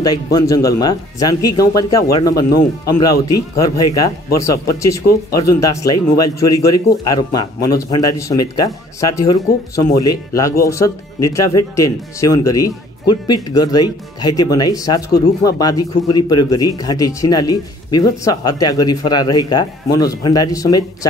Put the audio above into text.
सामुदायिक वन जंगलमा जानकी गाउँपालिका ward number 9 Amravati घर भएका वर्ष 25 को अर्जुन दासलाई मोबाइल चोरी गरेको आरोपमा मनोज भण्डारी समेतका साथीहरूको समूहले लागु औषध निट्राभेट 10 सेवन गरी कुटपिट गर्दै घाइते बनाई साँचको रुखमा बाँधी खुकुरी प्रयोग गरी घाँटी छिनाली विभत्स हत्या गरी फरार रहेका मनोज भण्डारी समेत।